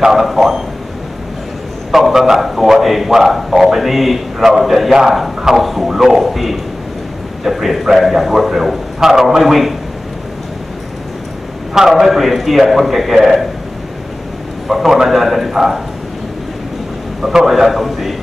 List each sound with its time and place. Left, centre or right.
0.0 s a man's voice: centre
1.9 s a man's voice: centre
9.1 s a man's voice: centre
9.4 s a man's voice: centre
11.7 s a man's voice: centre
14.7 s a man's voice: centre
17.2 s a man's voice: centre